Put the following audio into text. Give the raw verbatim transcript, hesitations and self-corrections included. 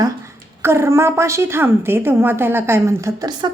कर्मापाशी थांबते तेव्हा त्याला काय म्हणतात? तर.